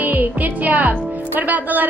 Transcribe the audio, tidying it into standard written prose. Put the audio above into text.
Good job. What about the letter